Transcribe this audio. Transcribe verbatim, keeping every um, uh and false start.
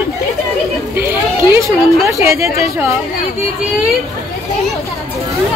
কি সুন্দর সেজেছে সব।